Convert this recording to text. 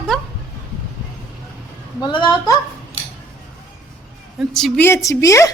বলে দাও তো, চিবিয়ে চিবিয়ে।